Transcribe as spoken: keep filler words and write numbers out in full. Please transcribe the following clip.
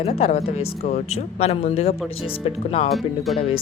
తర్వాత వేసుకోవచ్చు. మనం ముందుగా పొడి చేసి పెట్టుకున్న ఆవపిండి కూడా.